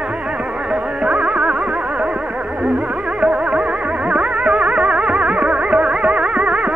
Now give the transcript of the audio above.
(no speech)